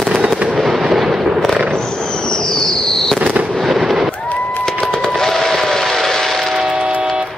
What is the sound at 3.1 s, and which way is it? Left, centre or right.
Fireworks, right.